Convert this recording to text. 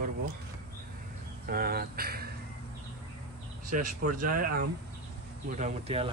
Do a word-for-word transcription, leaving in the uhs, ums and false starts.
করব। শেষ পর্যায়ে আম মোটামুটি।